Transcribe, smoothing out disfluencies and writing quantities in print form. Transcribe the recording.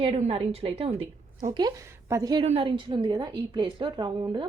17.5 ఇంచులు అయితే ఉంది. ఓకే, 17.5 ఇంచులు ఉంది కదా, ఈ ప్లేస్లో రౌండ్గా.